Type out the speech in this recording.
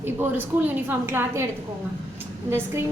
இப்போ ஒரு school uniform கிளாத்தே எடுத்துக்கோங்க. இந்த ஸ்க்ரீன்.